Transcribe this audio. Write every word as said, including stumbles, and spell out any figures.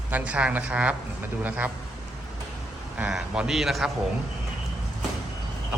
ด้านข้างนะครับ มาดูนะครับ อ่า body นะครับผม